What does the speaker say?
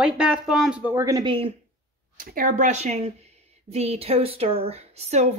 White bath bombs, but we're going to be airbrushing the toaster silver.